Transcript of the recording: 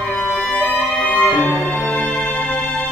(no speech)